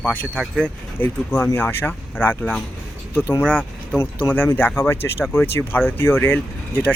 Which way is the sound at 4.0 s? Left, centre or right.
Left.